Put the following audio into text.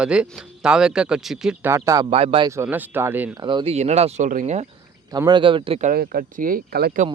அதாவது தவெக கட்சிக்கு டாட்டா பாய் பாய் சொன்ன ஸ்டாலின். அதாவது என்னடா சொல்கிறீங்க, தமிழக வெற்றி கழக கட்சியை கலைக்க.